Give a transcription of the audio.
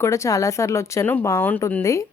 కూడా చాలాసార్లు వచ్చాను, బాగుంటుంది.